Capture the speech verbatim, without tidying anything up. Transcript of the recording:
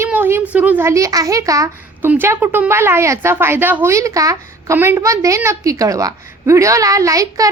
ही मोहीम सुरू झाली आहे का? तुमच्या कुटुंबाला याचा फायदा होईल का? कमेंटमध्ये नक्की कळवा. व्हिडिओला लाईक करा.